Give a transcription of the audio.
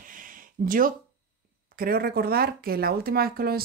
Yo creo recordar que la última vez que lo